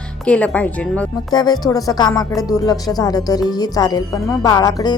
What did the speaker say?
केलं पाहिजे. मग त्यावेळेस थोडंसं कामाकडे दुर्लक्ष झालं तरीही चालेल, पण मग बाळाकडे.